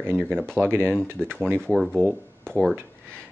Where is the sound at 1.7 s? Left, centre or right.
Centre.